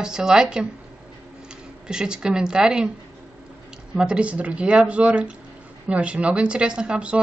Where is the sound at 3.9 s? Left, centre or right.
Centre.